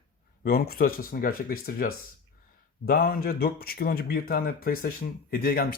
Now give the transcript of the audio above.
Ve onun kutu açılışını gerçekleştireceğiz. Daha önce 4,5 yıl önce bir tane PlayStation hediye gelmişti.